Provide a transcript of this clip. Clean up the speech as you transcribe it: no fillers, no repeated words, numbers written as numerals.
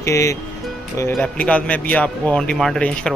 के रेप्लिकाज में भी आपको on demand arrange करवा।